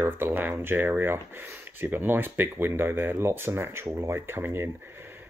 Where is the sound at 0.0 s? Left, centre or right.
Right.